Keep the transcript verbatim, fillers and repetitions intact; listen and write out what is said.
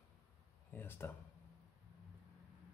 Ya está.